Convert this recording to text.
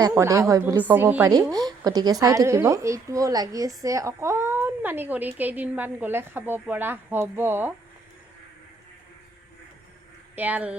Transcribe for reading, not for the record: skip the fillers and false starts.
ৰেকৰ্ডেই হয় বুলি ক'ব পাৰি। গতিকে চাই থাকিব। এইটোও লাগি আছে অকণমানি কৰি, কেইদিনমান গ'লে খাব পৰা হ'ব। এয়া।